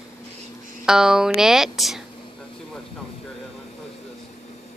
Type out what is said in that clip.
Own it. Not too much commentary. I'm gonna post this.